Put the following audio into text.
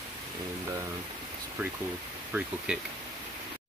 And it's a pretty cool kick.